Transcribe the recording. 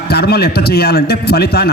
కర్మలు ఎట్ట చేయాలంటే ఫలితాన్ని.